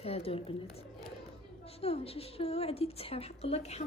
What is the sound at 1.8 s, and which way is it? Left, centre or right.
A woman's voice, left.